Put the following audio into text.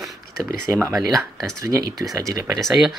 Kita boleh semak baliklah. Dan seterusnya itu sahaja daripada saya.